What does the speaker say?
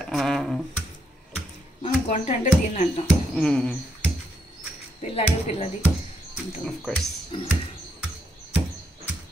మనం గుంట అంటే దీన్ని అంటాం. పిల్లాడు పిల్లది. Of course.